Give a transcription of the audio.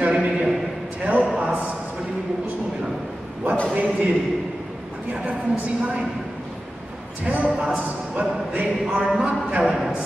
Dari media, tell us, seperti Ibu Kusno bilang, what they did. Tapi ada fungsi lain. Tell us what they are not telling us.